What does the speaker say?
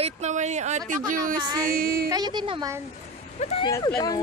Wait naman ni Ate Juicy. Kayo din naman. Pinagplano.